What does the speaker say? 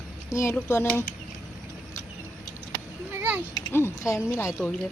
นี่ไงลูกตัวหนึ่ง ไม่ได้ ไข่มันมีหลายตัวอยู่เลย